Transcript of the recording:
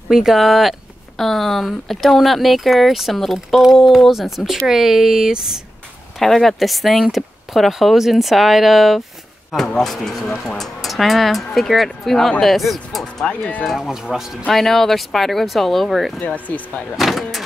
We got a donut maker, some little bowls, and some trays. Tyler got this thing to put a hose inside of. Kind of rusty, so that's why I'm trying to figure out if we want this. It's full of spiders. Yeah. That one's rusty. I know, there's spider webs all over it. Yeah, I see a spider up there.